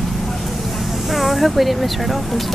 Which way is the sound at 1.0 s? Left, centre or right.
Centre.